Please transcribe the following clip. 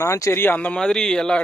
நான் சரி அந்த மாதிரி எல்லா